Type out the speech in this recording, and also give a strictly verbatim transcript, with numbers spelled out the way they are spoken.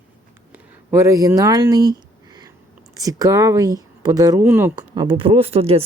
Оригінальний, цікавий подарунок або просто для.